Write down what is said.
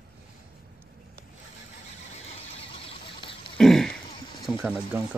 Some kind of gunk.